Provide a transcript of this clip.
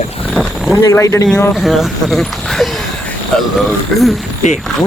மூஞ்சிக்கு லைட் அடிங்க. ஹலோ. ஏ.